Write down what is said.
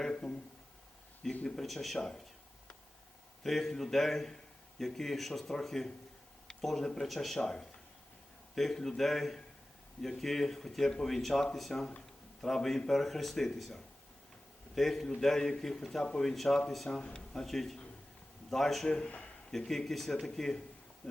Ритму, їх не причащають. Тих людей, які щось трохи теж не причащають. Тих людей, які хочуть повінчатися, треба їм перехреститися. Тих людей, які хочуть повінчатися, значить, далі, які якісь є такі.